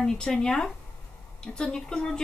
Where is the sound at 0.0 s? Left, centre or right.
Centre.